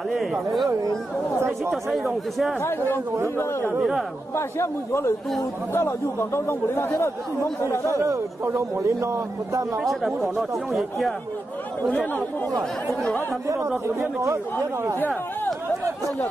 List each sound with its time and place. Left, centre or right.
0.1 s speech: centre
1.7 s speech: centre
4.4 s speech: left
8.0 s a man's voice: right
10.3 s speech: centre
13.8 s speech: right
15.0 s speech: left